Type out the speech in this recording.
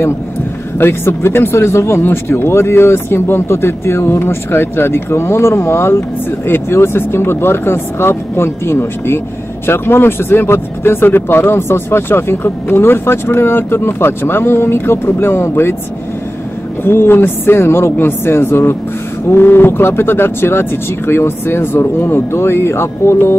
Adică să vedem să o rezolvăm, nu știu, ori schimbăm tot etrieul, ori nu știu care trebuie, adică în mod normal etrieul se schimbă doar când scap continuu, știi? Și acum nu știu, să vedem, poate putem să-l reparăm sau să facem ceva, fiindcă uneori face probleme, alteori nu face. Mai am o mică problemă, băieți, cu un senzor, mă rog, un senzor, cu o clapetă de accelerație, ci că e un senzor 1, 2, acolo.